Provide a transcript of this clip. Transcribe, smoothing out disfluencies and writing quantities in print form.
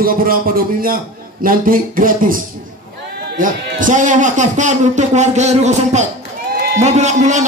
Juga pada umumnya nanti gratis. Ya, saya wakafkan untuk warga RW 04. Mobil ambulan.